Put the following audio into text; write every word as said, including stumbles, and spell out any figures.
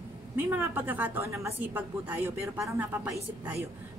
May mga pagkakataon na masipag po tayo pero parang napapaisip tayo,